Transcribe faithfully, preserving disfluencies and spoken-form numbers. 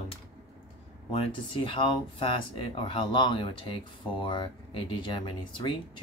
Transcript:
Wanted to see how fast it, or how long it would take for a D J I Mini three to